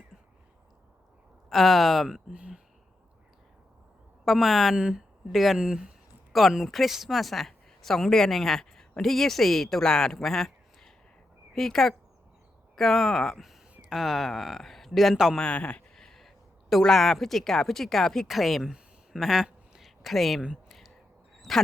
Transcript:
ประมาณเดือนก่อนคริสต์มาสอะ2 เดือนเองค่ะ วันที่ 24 ตุลาถูกไหมฮะ พี่ก็เดือนต่อมาค่ะ ตุลาพฤศจิกาพฤศจิกาพี่เคลมนะฮะ เคลม